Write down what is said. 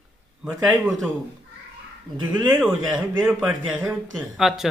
बताई वो तो डिक्लेयर हो जाए, बेरो पड़ जाए उससे। अच्छा।